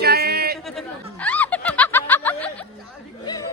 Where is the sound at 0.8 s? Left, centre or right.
Centre.